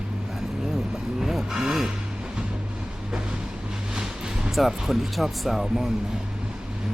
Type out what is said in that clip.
มาแล้วมาแล้วนี่ สำหรับคนที่ชอบแซลมอนนะฮะ